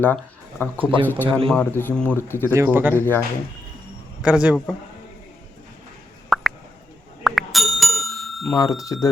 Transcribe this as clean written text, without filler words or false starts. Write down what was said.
खूप अशी छान मारुतीची मूर्ती तिथे कोरलेली आहे. करा जय बाप्पा. मारुतीचे.